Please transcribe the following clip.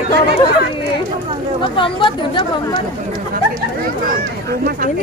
Pembuat udah pembuat. Rumah.